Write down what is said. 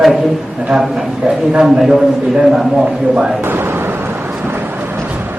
ล้ชิดนะครับหลังจากที่ท่านนายกรัฐมนตรีได้มามอบนโยบาย